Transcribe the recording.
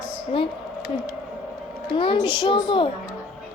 Lan, lan bir şey oldu.